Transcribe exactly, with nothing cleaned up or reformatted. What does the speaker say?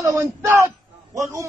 وانتهت والأمة.